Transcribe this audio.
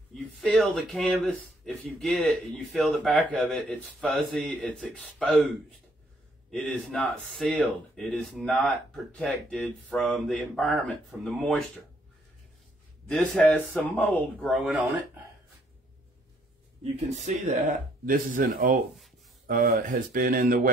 You feel the canvas, if you get it and you feel the back of it, it's fuzzy, it's exposed. It is not sealed. It is not protected from the environment, from the moisture. This has some mold growing on it. You can see that. This is an old, has been in the